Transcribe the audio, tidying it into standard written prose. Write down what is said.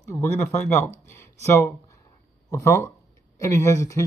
We're going to find out. So, without any hesitation,